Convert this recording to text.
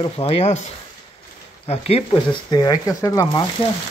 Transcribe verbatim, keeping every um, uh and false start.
Fallas. Aquí pues este hay que hacer la magia.